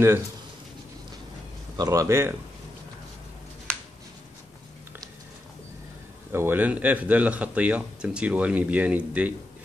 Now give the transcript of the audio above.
الرابع، أولا f دالة خطية تمثيلها المبياني D.